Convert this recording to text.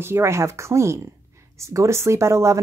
Here I have clean. Go to sleep at 11